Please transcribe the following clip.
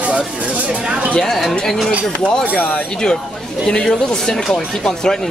Last year. Yeah, and you know, your blog, you do a, you know, you're a little cynical and keep on threatening.